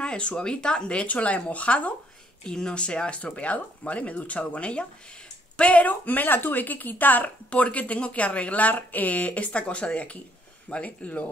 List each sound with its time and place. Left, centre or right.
0.0 s speech: centre